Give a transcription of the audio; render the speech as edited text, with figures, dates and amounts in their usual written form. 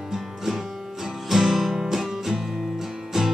(no speech)